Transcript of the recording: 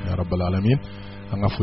Ya rabbal alamin. An ka.